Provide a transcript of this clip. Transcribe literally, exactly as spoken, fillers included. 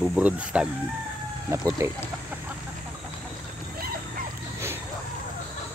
Broodstag na puti.